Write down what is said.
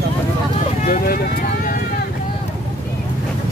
No.